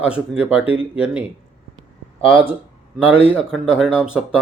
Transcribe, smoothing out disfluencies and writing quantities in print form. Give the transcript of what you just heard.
अशोक हिंगे पाटील यांनी आज नारळी अखंड हरिणाम सप्ताह.